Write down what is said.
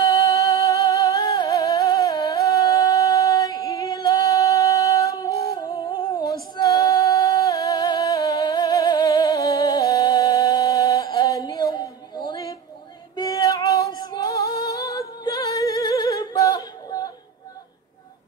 إلى موسى أن اضرب بعصاك البحر.